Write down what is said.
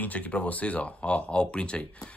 Print aqui pra vocês, ó, ó, ó o print aí.